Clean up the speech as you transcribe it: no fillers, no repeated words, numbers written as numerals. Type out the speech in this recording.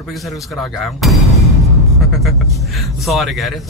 रुपये की सर्विस करा के आया हूँ। सॉरी कह रहे।